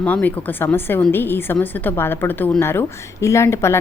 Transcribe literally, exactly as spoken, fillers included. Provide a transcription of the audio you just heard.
అమ్మ, మీకు ఒక సమస్య ఉంది, ఈ సమస్యతో బాధపడుతూ ఉన్నారు, ఇలాంటి పలానా.